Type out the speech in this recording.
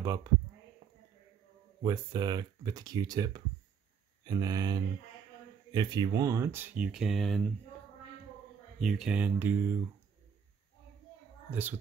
Up with the Q-tip, and then if you want, you can do this with